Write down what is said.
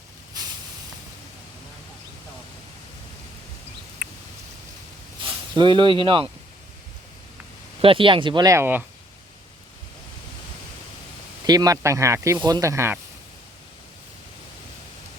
ลุยๆ พี่น้อง เพื่อเที่ยงสิบ่แล้วบ่ ทีมมัดต่างหาก ทีมขนต่างหาก